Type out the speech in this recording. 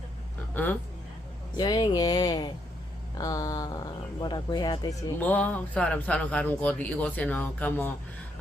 어? 여행에 뭐라고 해야 되지? 뭐 사람 사는 가는 곳 이곳에는 가뭐.